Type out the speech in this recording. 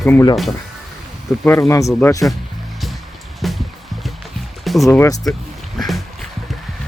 Акумулятор. Тепер у нас задача завести.